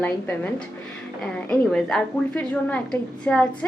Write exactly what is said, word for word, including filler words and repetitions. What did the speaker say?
Payment. Anyways, আর কুলফির জন্য একটা ইচ্ছে আছে।